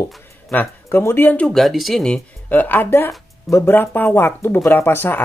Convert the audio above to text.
Nah, kemudian juga di sini ada beberapa waktu, beberapa saat.